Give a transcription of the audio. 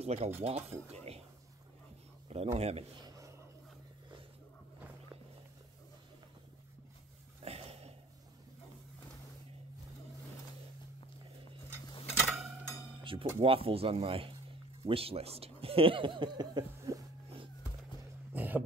Like a waffle day, but I don't have any. I should put waffles on my wish list.